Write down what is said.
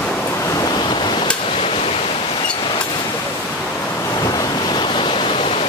(no speech)